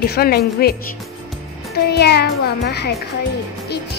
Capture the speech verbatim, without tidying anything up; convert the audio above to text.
Different language. 对呀，我们还可以一起。